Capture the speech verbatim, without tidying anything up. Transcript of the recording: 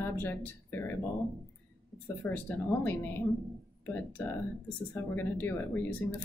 Object variable. It's the first and only name, but uh, this is how we're going to do it. We're using the